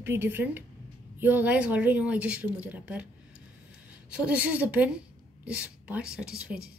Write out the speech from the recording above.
Be different. You guys already know I just removed the wrapper. So this is the pen. This part satisfies.